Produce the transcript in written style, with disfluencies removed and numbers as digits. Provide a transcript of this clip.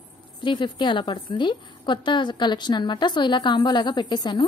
350 అలా పడుతుంది. కొత్త కలెక్షన్ అనమాట. సో ఇలా కాంబో లాగా పెట్టేశాను.